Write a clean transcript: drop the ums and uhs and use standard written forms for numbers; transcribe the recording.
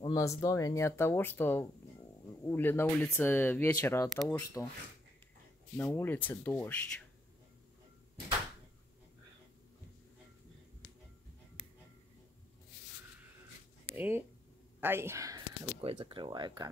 У нас в доме не от того, что на улице вечер, а от того, что на улице дождь. И, ай, рукой закрываю камеру.